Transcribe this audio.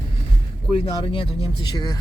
Kulinarnie to Niemcy się